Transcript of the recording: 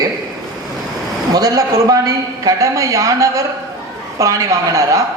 முதல்ல குர்பானி கடமையானவர் பிராணி வாங்கினாரா?